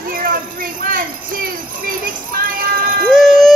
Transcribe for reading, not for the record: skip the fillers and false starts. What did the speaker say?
Here on 3, 1, 2, 3, big smile. Woo!